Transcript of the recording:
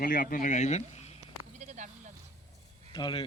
আপনারা গাইবেন তাহলে।